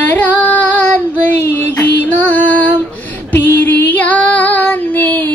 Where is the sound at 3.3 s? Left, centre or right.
Left.